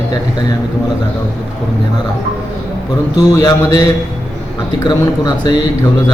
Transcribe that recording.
त्या ठिकाणी आम्ही तुम्हाला जागा उपलब्ध करून देणार आहोत. परंतु यामध्ये अतिक्रमण कुणाचंही ठेवलं जात.